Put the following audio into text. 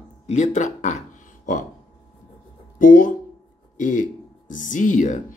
Letra A, ó. Poesia.